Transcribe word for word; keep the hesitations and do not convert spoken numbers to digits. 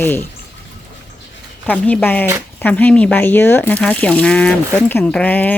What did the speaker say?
ทำให้ใบทำให้มีใบเยอะนะคะ เขียวงาม ต้นแข็งแร